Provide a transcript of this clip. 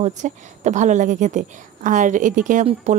হচ্ছে, তো ভালো লাগে খেতে। আর এদিকে পোলাও।